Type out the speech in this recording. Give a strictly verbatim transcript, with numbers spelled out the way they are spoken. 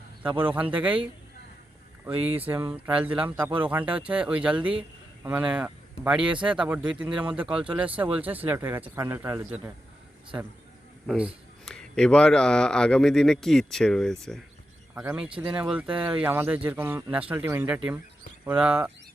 তারপর ওখান থেকেই ওই সেম ট্রায়াল দিলাম। তারপর ওখানটা হচ্ছে ওই জলদি মানে বাড়ি এসে তারপর দুই তিন দিনের মধ্যে কল চলে এসেছে, বলছে সিলেক্ট হয়ে গেছে ফাইনাল ট্রায়ালের জন্য সেম। হুম। এবার আ, আগামী দিনে কি ইচ্ছে রয়েছে? আগামী ইচ্ছে দিনে বলতে ওই আমাদের যেরকম national team, India team, ওরা।